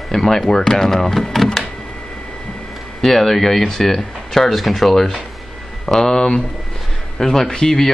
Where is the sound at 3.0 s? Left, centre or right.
Centre.